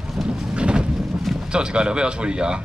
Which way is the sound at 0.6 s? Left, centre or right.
Right.